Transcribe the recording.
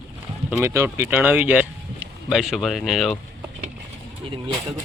તો મિત્રો, ટીટણ આવી જાય, 2200 ભરીને જાઓ.